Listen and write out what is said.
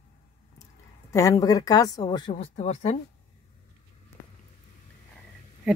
তো হ্যান্ডব্যাগের কাজ অবশ্যই বুঝতে পারছেন।